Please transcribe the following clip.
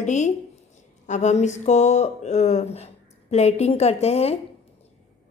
अब हम इसको प्लेटिंग करते हैं।